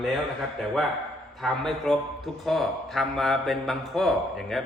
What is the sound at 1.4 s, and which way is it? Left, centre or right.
A man's voice, centre.